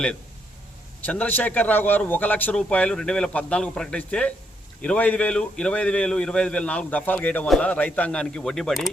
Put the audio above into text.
లేదు. చంద్రశేఖరరావు గారు 1 లక్ష రూపాయలు 2014 ప్రకటిస్తే 25,000, 25,000, 25,000 4 దఫాలు వేయడం వల్ల రైతాంగానికి వడ్డీపడి.